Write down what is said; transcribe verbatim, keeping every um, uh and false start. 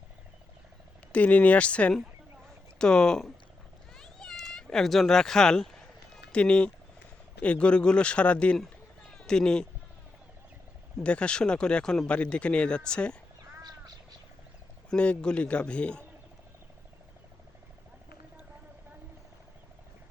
তিনি নিয়ে আসছেন। তো একজন রাখাল তিনি এই গরুগুলো সারাদিন তিনি দেখাশোনা করে এখন বাড়ির দিকে নিয়ে যাচ্ছে। অনেকগুলি গাভী।